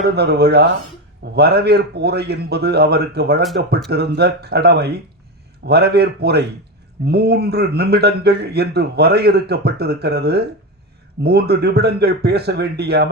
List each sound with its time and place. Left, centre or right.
0.1 s speech: right